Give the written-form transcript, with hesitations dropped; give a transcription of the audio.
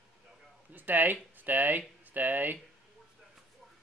Stay, stay, stay.